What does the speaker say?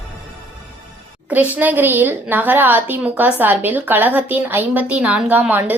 கிருஷ்ணகிரியில் நகர அதிமுக சார்பில் கழகத்தின் 54ஆம் ஆண்டு